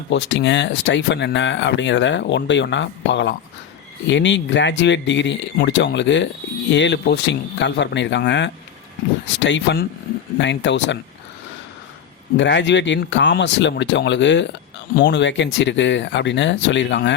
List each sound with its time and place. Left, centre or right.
0.1 s speech: left
12.4 s speech: left